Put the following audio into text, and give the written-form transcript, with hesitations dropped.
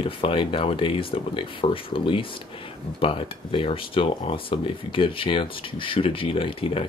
To find nowadays than when they first released, but they are still awesome. If you get a chance to shoot a G19X,